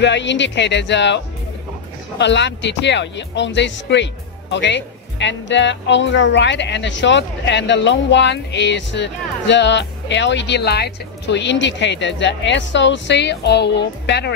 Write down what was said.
Will indicate the alarm detail on this screen, okay? And on the right and the short and the long one is the LED light to indicate the SOC or battery.